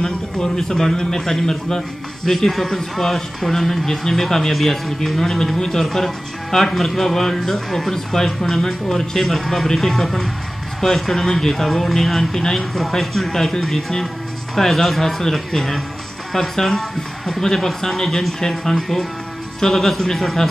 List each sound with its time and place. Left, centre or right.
0.0 s a man's voice: centre